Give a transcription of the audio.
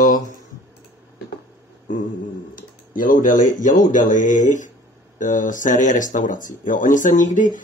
Yellow Deli je jejich série restaurací. Jo, oni se nikdy